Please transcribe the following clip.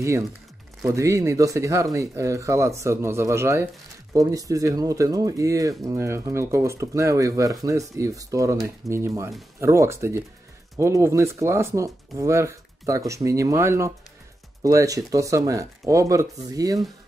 Згин подвійний, досить гарний, халат все одно заважає повністю зігнути. Ну і гомілково-ступневий вверх-вниз і в сторони мінімально. Рокстеді. Голову вниз класно, вверх також мінімально. Плечі то саме. Оберт, згин.